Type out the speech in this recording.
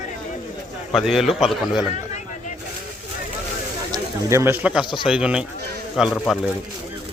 10,000, 11,000 అంట. మీడియం బెస్ట్లో కాస్త సైజు ఉన్నాయి, కలర్ పర్లేదు.